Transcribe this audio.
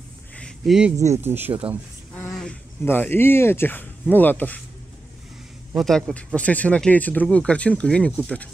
И где это еще там? Да, и этих мулатов. Вот так вот. Просто если вы наклеите другую картинку, ее не купят.